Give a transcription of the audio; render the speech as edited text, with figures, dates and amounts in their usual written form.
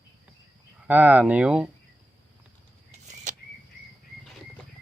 5 นิ้ว